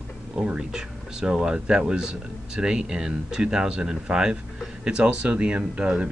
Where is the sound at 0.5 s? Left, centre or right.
Centre.